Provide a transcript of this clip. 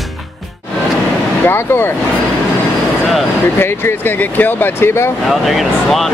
Gawkor. What's up? Your Patriots gonna get killed by Tebow? No, they're gonna slaughter.